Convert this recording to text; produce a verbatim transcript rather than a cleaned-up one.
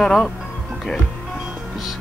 Shut up. Okay. Just